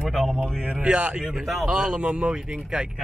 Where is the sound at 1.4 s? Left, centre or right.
Centre.